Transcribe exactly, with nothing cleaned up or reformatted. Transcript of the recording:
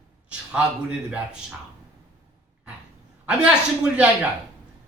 ছাগলের ব্যবসা। হ্যাঁ, আমি আসছি মূল জায়গায়।